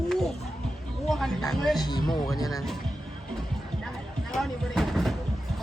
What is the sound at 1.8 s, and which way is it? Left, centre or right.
Speech, centre.